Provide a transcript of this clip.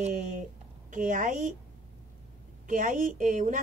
Que hay una